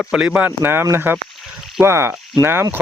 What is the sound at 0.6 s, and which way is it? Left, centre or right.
Speech, right.